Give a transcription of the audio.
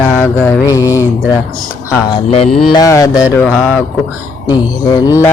ರಾಘವೇಂದ್ರ. ಹಾಲೆಲ್ಲಾದರೂ ಹಾಕು, ನೀರೆಲ್ಲ.